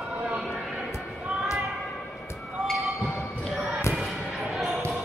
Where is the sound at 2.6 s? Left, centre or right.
Centre.